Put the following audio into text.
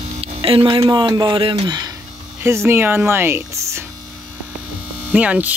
And my mom bought him his neon lights. Neon.